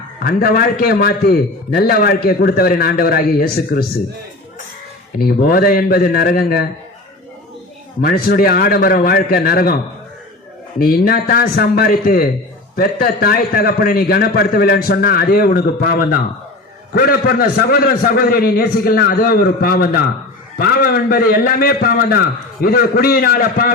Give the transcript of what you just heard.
அந்த வாழ்க்கையை மாத்தி நல்ல வாழ்க்கையை கொடுத்தவரின் ஆண்டவராகிய இயேசு கிறிஸ்து. இன்னைக்கு போதை என்பது நரகங்க. மனுஷனுடைய ஆடம்பரம் வாழ்க்கை நரகம். நீ என்னத்தான் சம்பாதித்து பெத்த தாய் தகப்பனை நீ கனப்படுத்தவில்லைன்னு சொன்னா அதே உனக்கு பாவம் தான். கூட பிறந்த சகோதரன் சகோதரியை நீ நேசிக்கலாம், அதே ஒரு பாவம் தான். பாவம் என்பது எல்லாமே பாவம் தான். இது குடியினால பாவம்.